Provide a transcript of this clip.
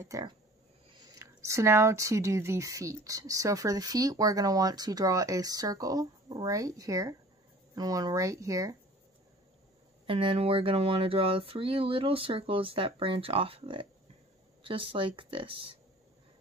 There. So now to do the feet. So for the feet, we're going to want to draw a circle right here and one right here. And then we're going to want to draw three little circles that branch off of it, just like this.